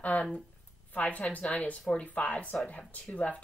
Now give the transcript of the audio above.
5 times 9 is 45, so I'd have 2 left.